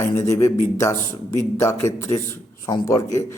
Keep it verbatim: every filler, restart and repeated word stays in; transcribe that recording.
এনে দেবে বিদ্যা বিদ্যাক্ষেত্রে সম্পর্কে।